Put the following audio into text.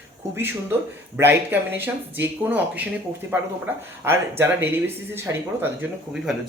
খুবই সুন্দর bright combination, যে কোনো অকেশনে পরতে পারো তোমরা। আর যারা ডেলি বেসিসে শাড়ি পরো তাদের জন্য খুবই ভালো।